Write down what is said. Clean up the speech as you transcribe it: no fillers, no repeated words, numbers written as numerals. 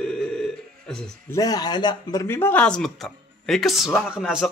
La ɛla, mermi ma ɣa ɛezmeḍ. Hik ṣṣbeḥ, aqqa nɛas.